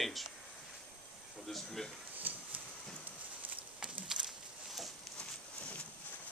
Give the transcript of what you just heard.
Of this commitment.